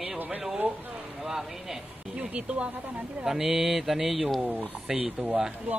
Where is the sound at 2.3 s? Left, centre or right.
Right.